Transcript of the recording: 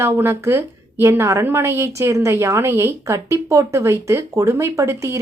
உனக்கு? என் அரண்மனையைச் சேர்ந்த யானையை கட்டி போட்டு வைத்து கொடுமைப்படுத்தி.